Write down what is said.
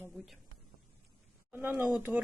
Мабуть. Бананового.